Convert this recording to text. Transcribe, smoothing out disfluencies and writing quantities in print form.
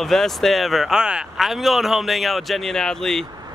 Best day ever. All right, I'm going home to hang out with Jenny and Adley.